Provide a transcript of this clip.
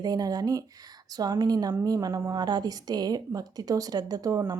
ఏదైనా కానీ స్వామిని నమ్మి మనము ఆరాధిస్తే భక్తితో శ్రద్ధతో.